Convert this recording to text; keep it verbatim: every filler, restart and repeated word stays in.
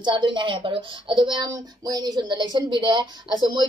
ꯆꯥꯗꯣꯏꯅꯦ ꯍꯥꯏ ꯄꯔꯣ ꯑꯗꯣ ꯃꯌꯥꯝ ꯃꯣꯏ ꯑꯅꯤ ꯁꯣꯝꯗ ꯂꯩꯁꯟꯕꯤꯔꯦ ꯑꯁꯣ ꯃꯣꯏ।